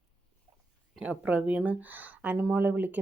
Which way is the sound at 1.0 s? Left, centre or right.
Right.